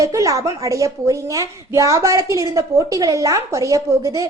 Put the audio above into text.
லாபம் அடைய போறீங்க. வியாபாரத்தில் இருந்த போட்டிகள் எல்லாம் குறைய போகுது.